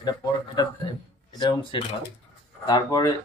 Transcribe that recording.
এটা এরকম সেট হয়। তারপরে।